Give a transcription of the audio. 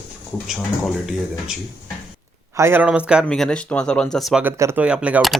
खूप छान क्वालिटी आहे त्यांची. हाय, हॅलो, नमस्कार. मी गणेश, तुम्हा सर्वांचं स्वागत करतोय आपल्या गावठ्या.